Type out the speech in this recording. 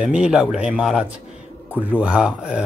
جميلة والعمارات كلها.